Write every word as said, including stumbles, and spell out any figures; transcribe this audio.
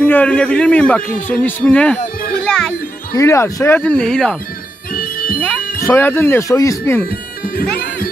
İsmini öğrenebilir miyim bakayım? Senin ismin ne? Hilal. Hilal. Soyadın ne Hilal? Ne? Soyadın ne? Soy ismin? Benim.